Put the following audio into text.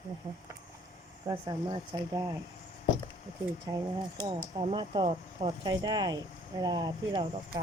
นะคะ ก็สามารถใช้ได้ วิธีใช้นะคะก็สามารถถอดใช้ได้เวลาที่เราต้องการ